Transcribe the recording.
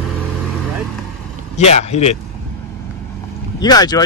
Right? Yeah, he did. You got it, George.